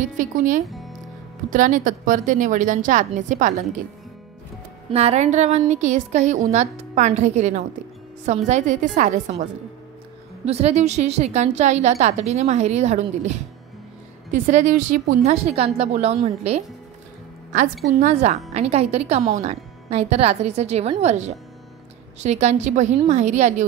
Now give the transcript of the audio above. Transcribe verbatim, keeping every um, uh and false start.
फेकून ये. पुत्राने तत्परतेने वडिलांच्या आज्ञेचे पालन केले. नारायणरावांनी केस काही उन्हात पांढरे केले नव्हते. समजायचे ते सारे समजले. दुसऱ्या दिवशी श्रीकांतच्या आईला तातडीने माहेरी धाडून दिले. तिसऱ्या दिवशी पुन्हा श्रीकांतला बोलावून म्हटले, आज पुन्हा जा आणि काहीतरी कमावून आण, नाहीतर रात्रीचं जेवण वर्ज्य. श्रीकांतची बहीण माहेरी आली.